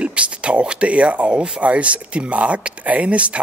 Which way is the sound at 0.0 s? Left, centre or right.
Centre.